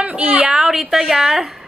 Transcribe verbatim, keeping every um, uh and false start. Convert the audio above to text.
Y ya ahorita ya.